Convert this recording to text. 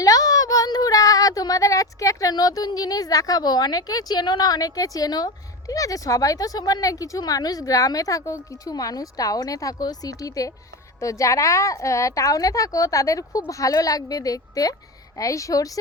Hello বন্ধুরা, তোমাদের আজকে একটা নতুন জিনিস দেখাবো। অনেকে চেনো না, অনেকে চেনো, ঠিক আছে? সবাই তো সমান নয়, কিছু মানুষ গ্রামে থাকো, কিছু মানুষ টাউনে থাকো, সিটিতে। তো যারা টাউনে থাকো তাদের খুব ভালো লাগবে দেখতে। এই সর্ষে।